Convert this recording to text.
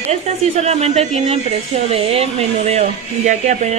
Estas sí solamente tienen precio de menudeo, ya que apenas